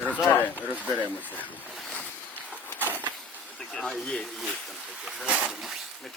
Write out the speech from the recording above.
Розберемося, що. А, є там таке. Ми.